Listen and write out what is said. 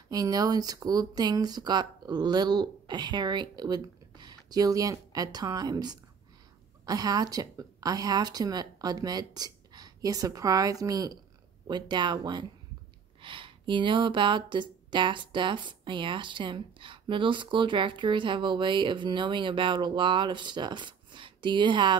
I know in school things got a little hairy with Julian at times. I have to admit, he surprised me with that one. "You know about that stuff?" I asked him. Middle school directors have a way of knowing about a lot of stuff. Do you have